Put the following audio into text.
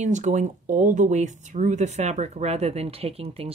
Going all the way through the fabric rather than taking things.